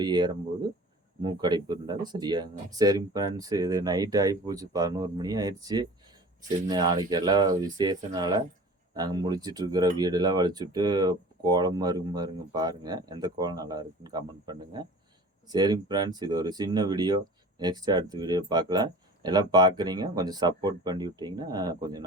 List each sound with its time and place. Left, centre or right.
0.0 s speech: centre